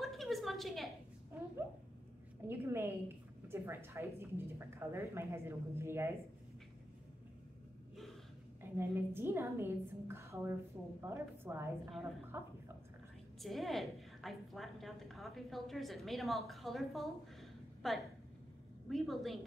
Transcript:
Look, he was munching it. And you can make different types. You can do different colors. Mine has little googly eyes. And then Miss Dina made some colorful butterflies out of coffee filters. I did. I flattened out the coffee filters and made them all colorful. But we will link